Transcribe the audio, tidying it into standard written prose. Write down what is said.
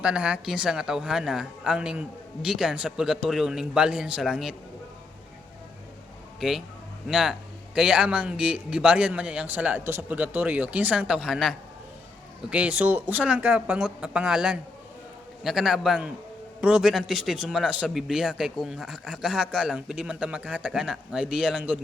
Ha, kinsa nga tawhana ang ning gikan sa purgatorio ning balhin sa langit. Okay? Nga kaya amang gibaryan man niya ang sala ito sa purgatorio, kinsa ang tawhana? Okay, so usa lang ka pangalan nga kana bang proven and tested sumala sa Biblia, kay kung haka-haka lang pwede man ta makahatag ana nga idea lang gud.